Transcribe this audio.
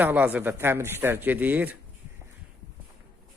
Hal-hazırda təmir işlər gedir.